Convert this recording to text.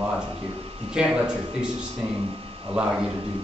Logic. You can't let your thesis theme allow you to do